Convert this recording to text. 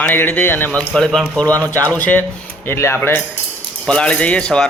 પાણી રેડી દઈએ અને મગફળી પણ ફોલવાનું ચાલુ છે, એટલે આપણે પલાળી દઈએ સવાર.